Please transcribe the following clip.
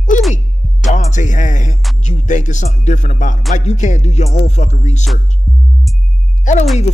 What do you mean Donta had him, you thinking something different about him? Like you can't do your own fucking research. I don't even